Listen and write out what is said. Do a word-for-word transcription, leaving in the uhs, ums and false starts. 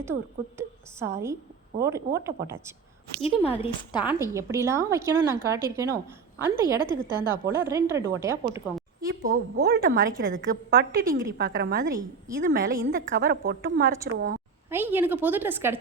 ஒரு குத்து, சாரி, ஓ ஓட்டை போட்டாச்சு. இது மாதிரி ஸ்டாண்டை எப்படிலாம் வைக்கணும்னு நான் காட்டியிருக்கேனோ அந்த இடத்துக்கு தகுந்தா போல் ரெண்டு ரெண்டு ஓட்டையாக போட்டுக்கோங்க. இப்போது போல்ட்டை மறைக்கிறதுக்கு பட்டு டிங்கிரி பார்க்குற மாதிரி இது மேலே இந்த கவரை போட்டு மறைச்சிருவோம். ஐ, எனக்கு புது ட்ரெஸ் கிடச்சி.